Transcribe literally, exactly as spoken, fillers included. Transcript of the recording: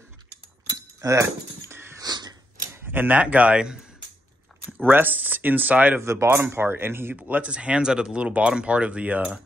Uh, and that guy rests inside of the bottom part, and he lets his hands out of the little bottom part of the, uh,